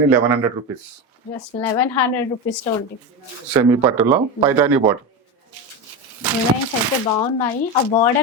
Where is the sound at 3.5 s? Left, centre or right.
Centre.